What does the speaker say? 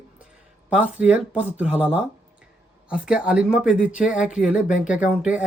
5 real 75 halala. আজকে আলিনমা pay দিচ্ছে 1 রিয়েলে bank অ্যাকাউন্টে।